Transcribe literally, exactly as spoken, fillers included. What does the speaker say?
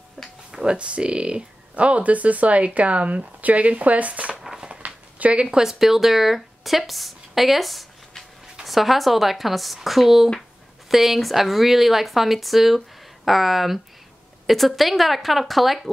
Let's see. Oh, this is like um, Dragon Quest, Dragon Quest Builder tips, I guess. So it has all that kind of cool things. I really like Famitsu. Um, it's a thing that I kind of collect.